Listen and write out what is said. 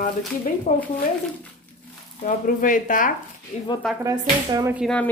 Aqui bem pouco mesmo. Vou aproveitar e vou estar acrescentando aqui na